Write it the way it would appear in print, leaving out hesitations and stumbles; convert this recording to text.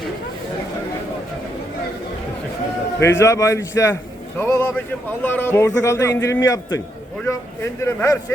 Feyzi abi hayırlı işler. Sağ ol abicim, Allah razı olsun. Portakalda indirim yaptın. Hocam indirim her şey.